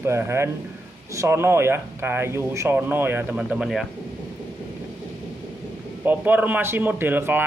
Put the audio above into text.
Bahan sono ya, kayu sono ya teman-teman ya. Popor masih model